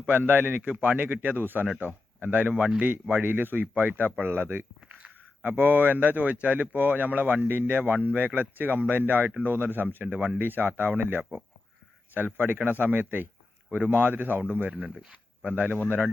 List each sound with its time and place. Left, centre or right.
0.1 s speech: right
4.2 s speech: right
4.9 s a sound: right
5.4 s speech: right
15.4 s speech: right